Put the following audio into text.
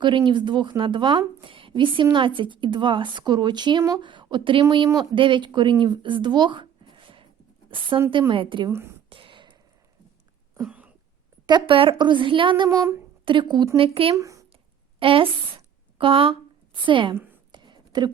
Коренів з 2 на 2, 18 і 2 скорочуємо, отримуємо 9 коренів з 2 сантиметрів. Тепер розглянемо трикутники СКЦ.